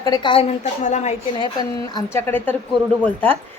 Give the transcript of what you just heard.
काय म्हणतात मला माहिती नाही, पण आमच्याकडे तर कुरडू बोलतात.